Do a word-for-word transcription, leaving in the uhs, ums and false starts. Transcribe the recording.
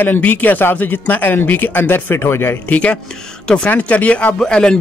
L N B के हिसाब से जितना L N B के अंदर फिट हो जाए, ठीक है। तो फ्रेंड्स चलिए अब एल एन।